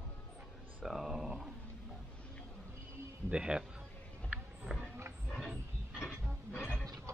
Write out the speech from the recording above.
So they have.